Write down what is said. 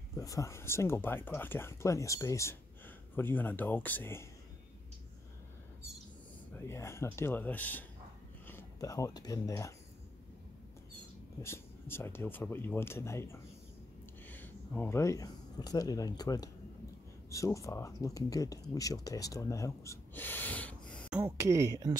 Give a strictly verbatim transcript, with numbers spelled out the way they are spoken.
But for a single backpacker, plenty of space for you and a dog, say. But yeah, a deal like this, a bit hot to be in there. It's, it's ideal for what you want at night. Alright, for thirty-nine quid. So far, looking good. We shall test on the hills. Okay, and